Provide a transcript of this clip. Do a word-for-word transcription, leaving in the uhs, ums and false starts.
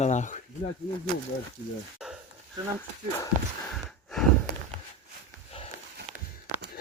Нахуй. Блять, воно знову вверх іде. Це нам чуть-чуть.